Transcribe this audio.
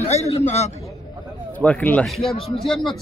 العين المعاطي. تبارك الله. لابس مزيان ما.